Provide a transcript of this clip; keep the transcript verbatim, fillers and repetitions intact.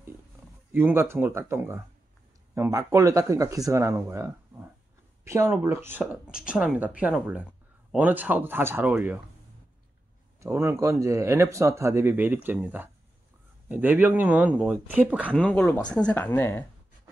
융 같은 걸로 닦던가. 그냥 막걸리 닦으니까 기스가 나는 거야. 피아노 블랙 추천, 추천합니다. 피아노 블랙. 어느 차하고도 다 잘 어울려. 자, 오늘 건 이제 엔에프 소나타 내비 매립제입니다. 내비 형님은 뭐 티에프 감는 걸로 막 생색 안 내.